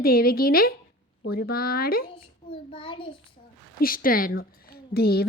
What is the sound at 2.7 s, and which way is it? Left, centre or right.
Speech, left.